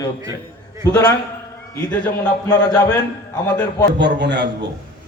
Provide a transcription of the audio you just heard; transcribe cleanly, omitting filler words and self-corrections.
হচ্ছে। সুতরাং ঈদে যেমন আপনারা যাবেন, আমাদের পর্বণে আসবো।